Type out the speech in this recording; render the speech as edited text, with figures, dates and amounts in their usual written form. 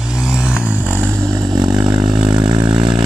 (no speech)